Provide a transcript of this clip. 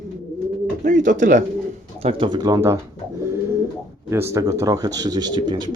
No i to tyle. Tak to wygląda. Jest tego trochę, 35.